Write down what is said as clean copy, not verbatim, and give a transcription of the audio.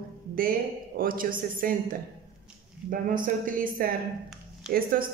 D860. Vamos a utilizar estos.